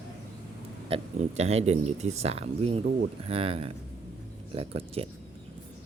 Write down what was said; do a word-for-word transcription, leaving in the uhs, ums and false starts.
แอดมินจะให้เด่นอยู่ที่ สาม วิ่งรูด ห้า และก็ เจ็ด